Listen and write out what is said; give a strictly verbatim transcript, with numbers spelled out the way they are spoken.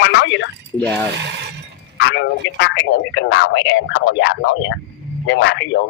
Anh nói vậy đó. Dạ. Anh dứt khoát cái những cái kinh nào mấy em không bao giờ anh nói vậy. Nhưng mà thí dụ.